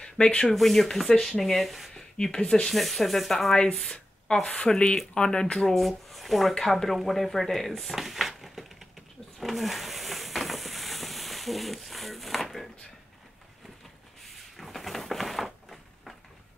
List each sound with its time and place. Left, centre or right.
0.5 s speech: centre
1.1 s speech: left
1.4 s speech: centre
2.0 s a sound: centre
2.4 s speech: left
2.7 s speech: centre
4.4 s speech: centre
5.7 s speech: centre
7.9 s a sound: centre
14.6 s a sound: centre